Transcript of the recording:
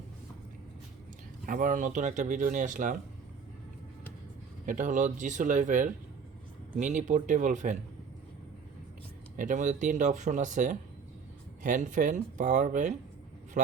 আবারও নতুন একটা ভিডিও নিয়ে আসলাম। এটা হলো জিসুলাইফের mini portable fan. এটার মধ্যে তিনটা অপশন আছে, hand fan, power bank.